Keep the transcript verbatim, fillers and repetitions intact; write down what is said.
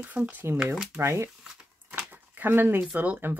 From Temu, right? Come in these little envelopes.